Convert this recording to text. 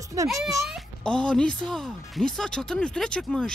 Üstüne mi çıkmış? Aa Nisa. Nisa çatının üstüne çıkmış.